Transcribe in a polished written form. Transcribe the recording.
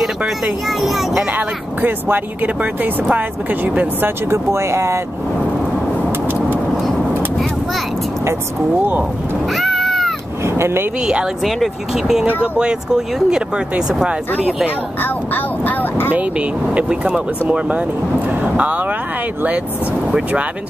Get a birthday? And Alex, Chris, why do you get a birthday surprise? Because you've been such a good boy at At what? At school. Ah! And maybe, Alexander, if you keep being a good boy at school, you can get a birthday surprise. What do you think? Maybe, if we come up with some more money. All right, we're driving.